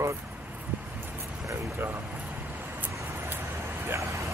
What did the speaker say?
Road. And yeah.